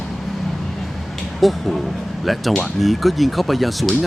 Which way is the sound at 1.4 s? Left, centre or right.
Centre.